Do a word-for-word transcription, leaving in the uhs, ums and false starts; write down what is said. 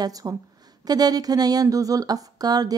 كذلك هنايا ندوزو الأفكار.